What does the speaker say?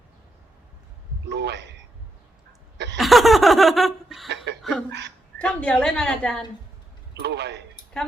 รวย คำเดียวเลยนะอาจารย์ รวย คำ